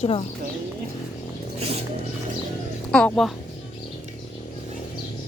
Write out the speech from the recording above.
จิหรอ ออกบ่?